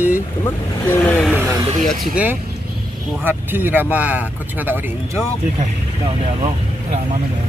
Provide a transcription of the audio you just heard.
Gimik man·a, indiba ia chide Guwahati ramako chinga da·o re·engjok. Jekai, da·ode aro ramana.